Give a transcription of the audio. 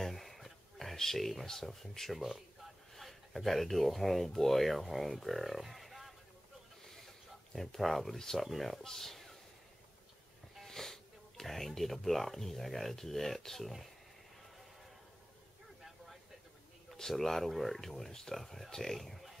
And I shave myself and trim up. I got to do a homeboy or homegirl. And probably something else. I ain't did a block neither. I got to do that too. It's a lot of work doing stuff, I tell you.